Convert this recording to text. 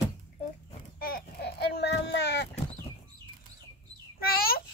Mama.